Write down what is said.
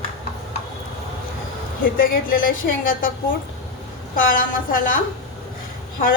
इथं घेतलेला आहे शेंगाचा कूट, काळा मसाला, हळद.